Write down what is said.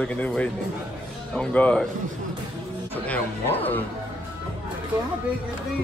Looking this way, nigga. On God. And one. So how big is these?